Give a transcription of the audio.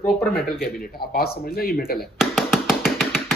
Proper metal cabinet है, आप बात समझना, ये मेटल है।